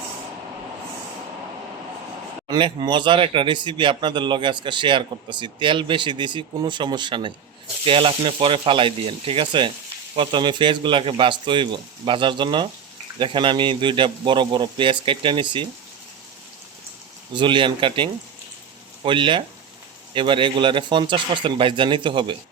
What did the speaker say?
অনেক মজার একটা রেসিপি আপনাদের লগে আজকে শেয়ার করতেছি। তেল বেশি দিছি, কোনো সমস্যা নেই, তেল আপনি পরে ফালাই দিয়েন, ঠিক আছে? প্রথমে পেঁয়াজগুলাকে বাছতে হইব। ভাজার জন্য দেখেন আমি দুইটা বড় বড় পেঁয়াজ কাটতে নিছি, জুলিয়ান কাটিং করলে। এবার এগুলারে 50% ভাজা নিতে হবে।